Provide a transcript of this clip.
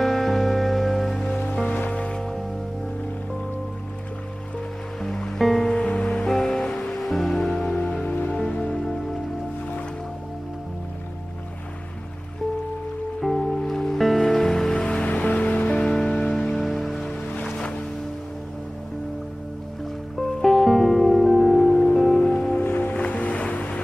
(no speech)